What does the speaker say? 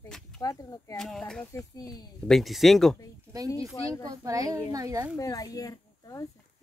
24, no que hasta no sé si 25. 25, para ellos es Navidad. Pero ayer entonces.